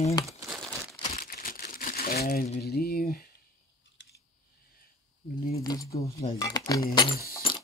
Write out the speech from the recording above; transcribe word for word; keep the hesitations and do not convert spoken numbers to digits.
I believe, believe this goes like this.